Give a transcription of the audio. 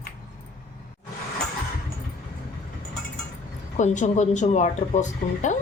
కొంచెం కొంచెం వాటర్ పోసుకుంటా.